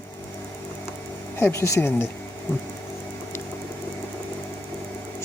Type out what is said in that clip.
Hepsi silindi.